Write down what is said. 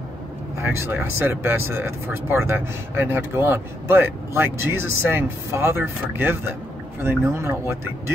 Actually, I said it best at the first part of that. I didn't have to go on. But like Jesus saying, Father, forgive them, for they know not what they do.